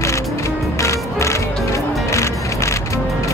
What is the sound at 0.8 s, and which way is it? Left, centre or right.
Music, left.